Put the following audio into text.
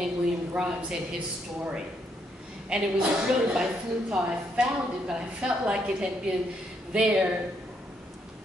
William Grimes and his story. And it was really by fluke how I found it, but I felt like it had been there.